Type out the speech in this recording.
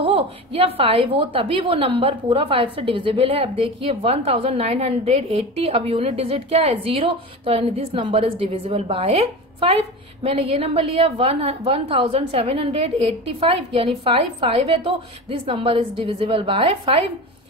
हो या 5 हो, तभी वो नंबर पूरा 5 से डिविजिबल है। अब देखिए 1980, अब यूनिट डिजिट क्या है, 0, तो यानी this number is divisible by 5। मैंने ये नंबर लिया 1785, यानी 5 5 है, तो this number is divisible by 5।